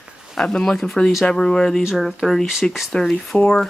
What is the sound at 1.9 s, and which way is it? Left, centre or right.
Speech, centre.